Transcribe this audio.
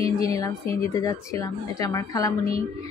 CNG নিলাম, সিএনজিতে যাচ্ছিলাম। এটা আমার খালামণি।